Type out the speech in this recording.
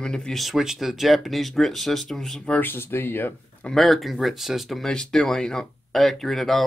Even if you switch to the Japanese grit systems versus the American grit system, they still ain't accurate at all.